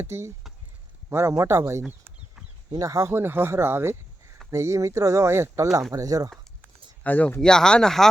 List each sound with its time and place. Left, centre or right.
0.0 s speech: right
2.6 s speech: right
3.1 s speech: right
5.9 s speech: right
7.0 s speech: centre